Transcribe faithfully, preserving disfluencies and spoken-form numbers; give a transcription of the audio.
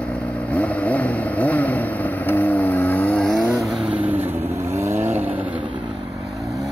(no speech)